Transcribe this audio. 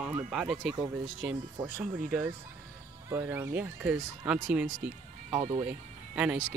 I'm about to take over this gym before somebody does. But yeah, because I'm Team Instinct all the way. And I skate.